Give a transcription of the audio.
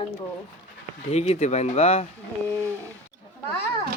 আনবো। ঢেকিতে বানবা? হ্যাঁ।